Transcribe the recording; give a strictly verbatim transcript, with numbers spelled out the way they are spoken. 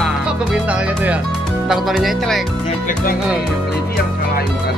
Oh, kebintal gitu ya. Takut pada nyeclek. Nyeclek banget. Ini yang salah.